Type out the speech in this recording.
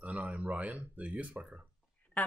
And I'm Ryan, the youth worker.